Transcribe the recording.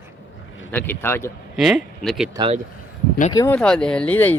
નક્કી થવા જો. હે? નક્કી થવા જો. નક્કી શું થવા દે, લઈ જાય.